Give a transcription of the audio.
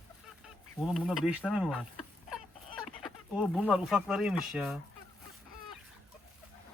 Oğlum bunda 5 tane mi var? O bunlar ufaklarıymış ya.